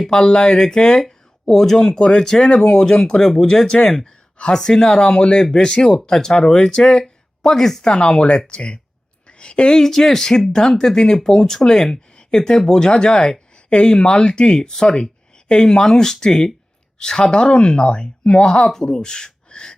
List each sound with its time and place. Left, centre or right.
0.1 s speech: left
7.9 s speech: left
9.2 s a sound: left
9.8 s speech: centre